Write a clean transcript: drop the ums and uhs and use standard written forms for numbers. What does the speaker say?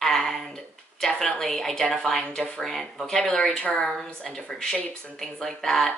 and definitely identifying different vocabulary terms and different shapes and things like that.